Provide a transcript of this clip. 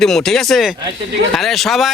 দিমু, ঠিক আছে? আরে সবাই।